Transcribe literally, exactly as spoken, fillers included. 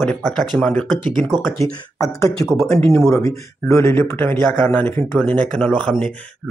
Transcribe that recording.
Def ak taximan bi xëcc gin ko xëcc ak xëcc ko ba indi numéro bi. Loolu lépp tamit yaakaar naa ne fi mu toll ni nekk na loo xam ne.